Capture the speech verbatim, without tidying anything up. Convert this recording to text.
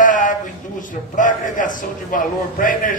A agroindústria, para a agregação de valor, para a energia.